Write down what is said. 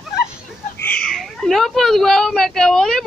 No, pues guau, me acabó de